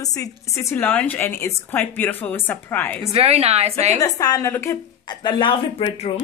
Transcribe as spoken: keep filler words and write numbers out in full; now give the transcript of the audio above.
City Lounge, and it's quite beautiful. We're surprised. It's very nice, eh? Look at the sun, look at the lovely bedroom.